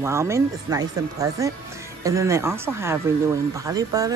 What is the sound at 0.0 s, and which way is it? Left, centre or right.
Speech, centre.